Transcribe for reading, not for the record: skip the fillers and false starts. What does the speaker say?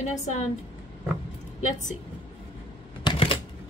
And let's see.